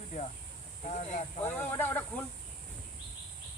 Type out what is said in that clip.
ওটা খুল।